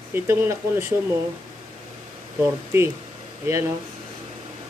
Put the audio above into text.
Itong nakonsumo, 40. Ayan o.